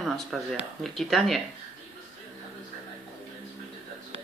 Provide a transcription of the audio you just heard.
Anastazja. Nikita nie.